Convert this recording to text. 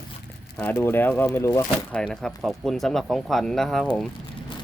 หาดูแล้วก็ไม่รู้ว่าของใครนะครับ ขอบคุณสำหรับของขวัญนะครับผม